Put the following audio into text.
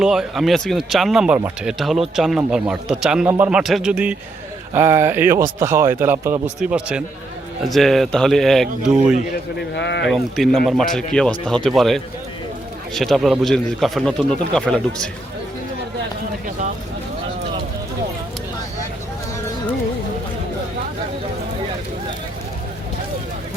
আমি আছি কিন্তু 4 নাম্বার মাঠে, এটা হলো 4 নাম্বার মাঠ। তো 4 নাম্বার মাঠের যদি এই অবস্থা হয় তাহলে আপনারা বুঝতেই পারছেন যে তাহলে 1, 2 এবং 3 নাম্বার মাঠের কী অবস্থা হতে পারে সেটা আপনারা বুঝে নিন। কাফেলা নতুন নতুন কাফেলা ঢুকছে।